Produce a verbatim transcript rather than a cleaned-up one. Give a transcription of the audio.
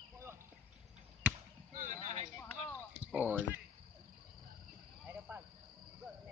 Oh.